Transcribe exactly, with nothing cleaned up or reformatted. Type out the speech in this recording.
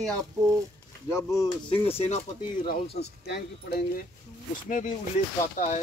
आपको जब सिंह सेनापति राहुल सांकृत्यायन की पढ़ेंगे उसमें भी उल्लेख आता है।